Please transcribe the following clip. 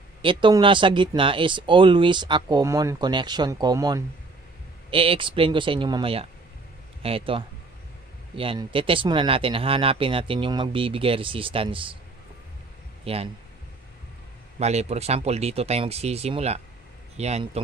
Itong nasa gitna is always a common connection, common. I-explain ko sa inyo mamaya. Ito. Yan. Tetest muna natin. Hanapin natin yung magbibigay resistance. Yan. Bale, for example, dito tayo magsisimula. Yan. Itong